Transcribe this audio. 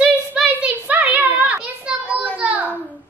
Too spicy fire! Here's some water.